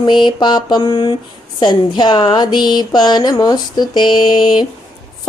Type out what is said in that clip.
मे पापं सन्ध्यादीप नमोऽस्तु ते।